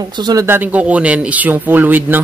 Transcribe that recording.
Susunod natin kukunin is yung full width ng